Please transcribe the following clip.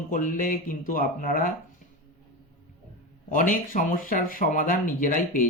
করলে কিন্তু আপনারা অনেক সমস্যার সমাধান নিজেরাই পেয়ে।